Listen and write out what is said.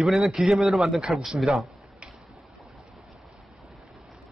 이번에는 기계면으로 만든 칼국수입니다.